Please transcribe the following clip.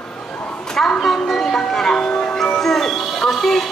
3番乗り場から普通湖西。